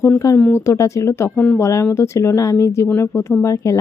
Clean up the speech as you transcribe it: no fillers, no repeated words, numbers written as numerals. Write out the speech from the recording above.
তখনকার মুহূর্তটা ছিল, তখন বলার মতো ছিল না। আমি জীবনে প্রথমবার খেলাম।